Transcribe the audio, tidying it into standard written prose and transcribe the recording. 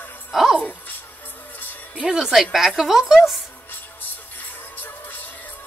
Oh. You hear those like backup vocals?